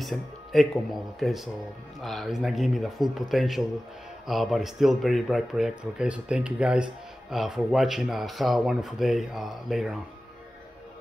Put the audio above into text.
In eco mode. Okay, so it's not giving me the full potential, but it's still very bright projector. Okay, so thank you guys for watching. Have a wonderful day later on.